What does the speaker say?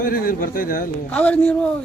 ನೀರು ಬರ್ತಾ ಇದೆ. ಕಾವೇರಿ ನೀರು.